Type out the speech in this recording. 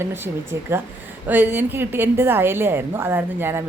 ക്ഷമിച്ചേക്കുക. എനിക്ക് കിട്ടി എന്റേത് അയലയായിരുന്നു, അതായിരുന്നു ഞാൻ.